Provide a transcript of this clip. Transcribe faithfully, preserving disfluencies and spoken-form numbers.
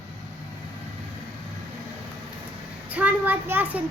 छान वाटले असेल.